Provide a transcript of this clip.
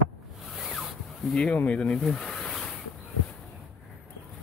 ये उम्मीद नहीं थी।